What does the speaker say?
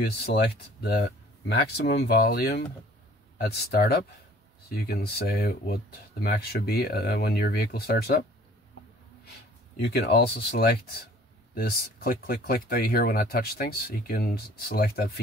You select the maximum volume at startup, so you can say what the max should be when your vehicle starts up. You can also select this click, click, click that you hear when I touch things. You can select that.